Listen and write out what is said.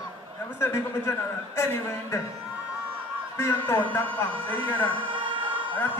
You have to say big up the general anywhere in there. Spain Town, top bank, so you hear that?